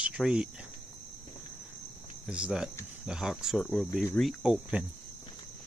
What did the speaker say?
Street is that the Hoxworth will be reopened.